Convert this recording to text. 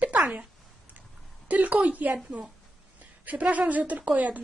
Pytanie. Tylko jedno. Przepraszam, że tylko jedno.